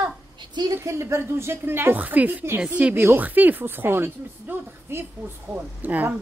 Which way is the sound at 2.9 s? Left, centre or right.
Right.